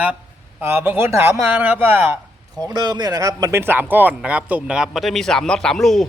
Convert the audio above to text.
บางคนถามมานะครับว่าของเดิมเนี่ยนะครับมันเป็น 3 ก้อนนะครับตุ่มนะครับมันจะมี 3น็อต3รู